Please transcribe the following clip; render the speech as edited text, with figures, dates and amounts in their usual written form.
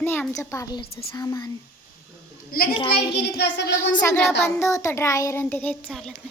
नाही आमचं पार्लरचं सामान. लगेच लाईट गेली का सगळं बंद होऊन जातं. सगळं बंद होतं, ड्रायर आणि ते काहीच चालत नाही.